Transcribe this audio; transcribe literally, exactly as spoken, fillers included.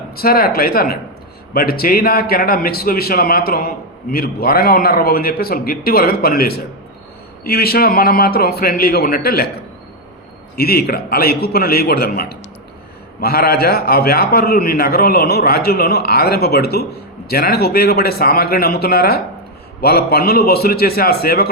సరే అట్లయితే అన్నాడు. బట్ చైనా, కెనడా, మెక్సికో విషయంలో మాత్రం మీరు ఘోరంగా ఉన్నారు బాబు అని చెప్పేసి వాళ్ళు గట్టిగా వాళ్ళ మీద పన్నులు వేశాడు. ఈ విషయంలో మనం మాత్రం ఫ్రెండ్లీగా ఉన్నట్టే లెక్క. ఇది ఇక్కడ అలా ఎక్కువ పన్నులు వేయకూడదు అనమాట. మహారాజా, ఆ వ్యాపారులు నీ నగరంలోనూ రాజ్యంలోనూ ఆదరింపబడుతూ జనానికి ఉపయోగపడే సామాగ్రిని అమ్ముతున్నారా? వాళ్ళ పన్నులు వసూలు చేసే ఆ సేవకులు.